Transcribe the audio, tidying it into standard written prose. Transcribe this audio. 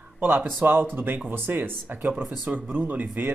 Olá pessoal, tudo bem com vocês? Aqui é o professor Bruno Oliveira.